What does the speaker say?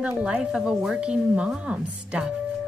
The life of a working mom stuff.